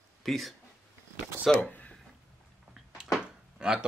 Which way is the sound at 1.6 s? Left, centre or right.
Left.